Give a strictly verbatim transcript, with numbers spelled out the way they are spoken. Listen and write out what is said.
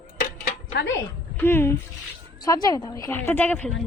ছাদে? হুম, সব জায়গায় দাও, একটা জায়গায় ফেলো।